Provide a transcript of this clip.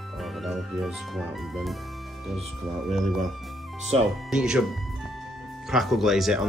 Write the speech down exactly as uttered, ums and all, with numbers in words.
Oh, the jalapenos come out and it does come out really well. So I think you should crackle glaze it on.